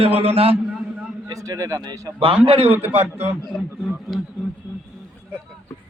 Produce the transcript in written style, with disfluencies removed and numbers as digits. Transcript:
হলো না, বাউন্ডারি হতে পারতো।